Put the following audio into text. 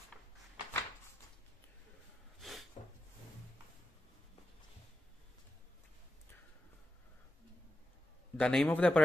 The name of the